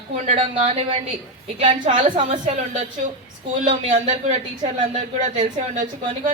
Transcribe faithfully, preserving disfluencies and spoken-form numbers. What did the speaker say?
ఉండడం కానివ్వండి, ఇట్లాంటి చాలా సమస్యలు ఉండొచ్చు స్కూల్లో. మీ అందరు కూడా, టీచర్లు అందరు కూడా తెలిసే ఉండొచ్చు కొన్ని కొన్ని.